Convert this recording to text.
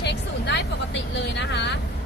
ช็คศูนย์ได้ปกติเลยนะคะ